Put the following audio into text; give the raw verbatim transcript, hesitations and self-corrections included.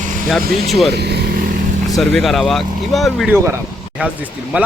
ह्या बीचवर सर्वे करावा किंवा व्हिडिओ करावा, ह्याच दिसतील मला.